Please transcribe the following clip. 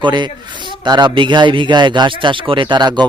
করে, তারা বিঘায় বিঘায় ঘাস চাষ করে, তারা।